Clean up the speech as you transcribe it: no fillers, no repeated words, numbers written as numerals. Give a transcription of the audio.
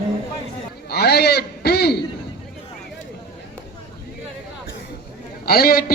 அழகே டி. அழகே.